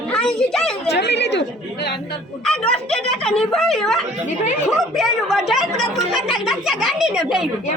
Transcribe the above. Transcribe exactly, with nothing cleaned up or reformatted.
જમી લીધું? આ દોસ્તી તો નિભાવી હો. ખૂબ પેલું બધાય પ્રભુ કરતા દક્ષા ગાંધીને ભેળ્યું.